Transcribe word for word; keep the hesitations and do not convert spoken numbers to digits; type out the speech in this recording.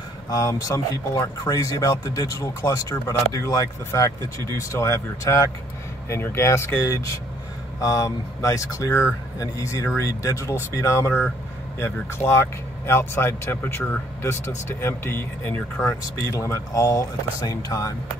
Um, some people aren't crazy about the digital cluster, but I do like the fact that you do still have your tach and your gas gauge. Um, nice, clear, and easy to read digital speedometer. You have your clock, outside temperature, distance to empty, and your current speed limit all at the same time.